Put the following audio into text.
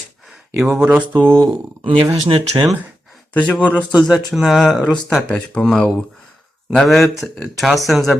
I po prostu, nieważne czym, to się po prostu zaczyna roztapiać pomału. Nawet czasem.